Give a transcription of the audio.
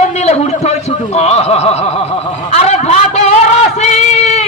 নীল হুড় থই শুধু। আর ভাদর।